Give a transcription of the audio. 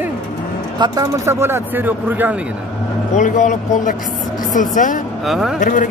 Qayerdan bilsa bo'ladi сырьё quriganligini? Qo'lga olib, qo'lda qisilsa, bir-biriga.